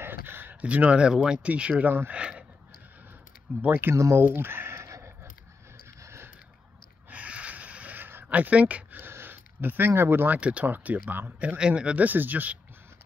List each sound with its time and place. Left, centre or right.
0.0 s a sound: right
0.6 s speech: right
1.9 s speech: right
2.1 s speech: centre
3.6 s speech: right
3.9 s speech: right
4.2 s a sound: right
7.1 s a sound: right
9.0 s speech: right